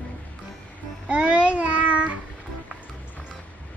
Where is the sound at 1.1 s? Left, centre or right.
Right.